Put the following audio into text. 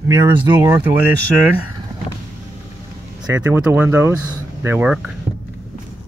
Mirrors do work the way they should. Same thing with the windows, they work.